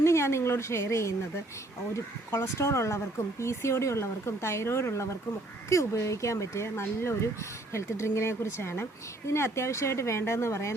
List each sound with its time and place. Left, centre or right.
0.0 s a woman's voice: left